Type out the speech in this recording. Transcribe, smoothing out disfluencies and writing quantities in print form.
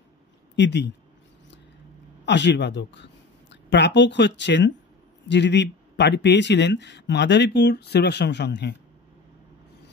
ইতি আশীর্বাদক। প্রাপক হচ্ছেন, যিনি পেয়েছিলেন মাদারীপুর সেবাশ্রম সংঘে।